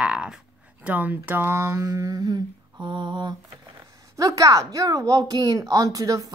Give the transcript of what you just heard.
Dum dum. Oh. Look out, you're walking onto the